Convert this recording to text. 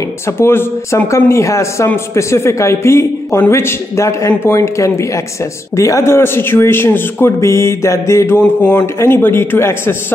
Suppose some company has some specific IP on which that endpoint can be accessed. The other situations could be that they don't want anybody to access